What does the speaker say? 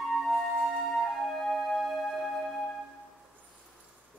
(no speech)